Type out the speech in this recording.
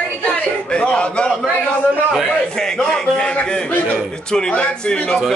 Got it. No. Gang, gang, gang, gang. It's 2019, no.